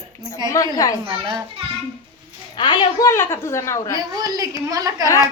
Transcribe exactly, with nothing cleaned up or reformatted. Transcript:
मी काय केलं मग काय? तुम्हाला? आल्यावर बोलला का तुझा नवरा? मी बोलले की मला करा.